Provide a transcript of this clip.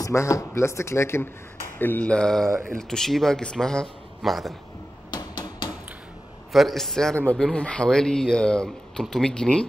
جسمها بلاستيك، لكن التوشيبا جسمها معدن. فرق السعر ما بينهم حوالي 300 جنيه.